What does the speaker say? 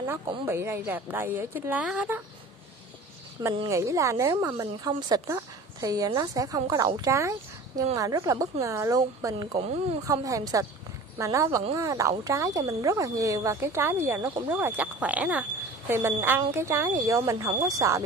Nó cũng bị rầy rệp đầy ở trên lá hết á. Mình nghĩ là nếu mà mình không xịt á thì nó sẽ không có đậu trái, nhưng mà rất là bất ngờ luôn, mình cũng không thèm xịt mà nó vẫn đậu trái cho mình rất là nhiều, và cái trái bây giờ nó cũng rất là chắc khỏe nè. Thì mình ăn cái trái này vô mình không có sợ.